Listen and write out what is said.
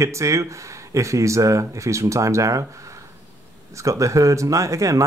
2 if he's from Times Arrow. It's got the hood, again,